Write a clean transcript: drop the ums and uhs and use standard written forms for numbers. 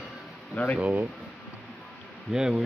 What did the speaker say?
Larry. So Yeah, we.